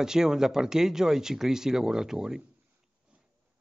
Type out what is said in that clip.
Facevano da parcheggio ai ciclisti lavoratori.